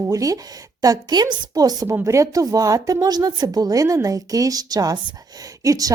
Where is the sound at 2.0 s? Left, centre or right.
Right.